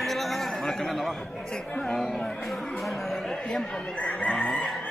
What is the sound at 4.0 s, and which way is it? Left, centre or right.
Speech, left.